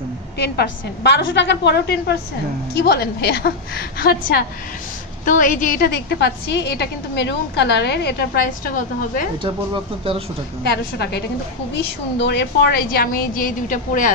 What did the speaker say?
10%, 1200 টাকার পরেও 10%? হ্যাঁ। কি বলেন ভাইয়া? আচ্ছা, তো এই যে এটা দেখতে পাচ্ছি, এটা কিন্তু মেরুন কালারের, এটার প্রাইসটা কত হবে? এটা পড়বে আপনার 1300 টাকা। 1300 টাকা। এটা কিন্তু খুবই সুন্দর। এরপর এই যে আমি যে দুইটা পরে